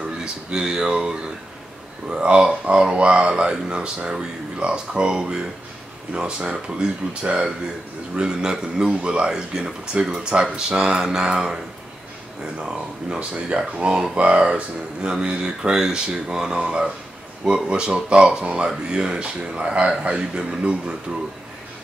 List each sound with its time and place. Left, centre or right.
0.0 s speech: centre
13.1 s speech: centre